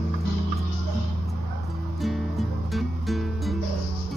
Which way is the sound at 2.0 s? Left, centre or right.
Centre.